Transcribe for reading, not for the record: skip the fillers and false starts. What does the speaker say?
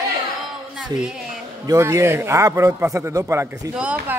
Sí. Yo 10. Ah, pero pasaste dos para que sí. Dos para.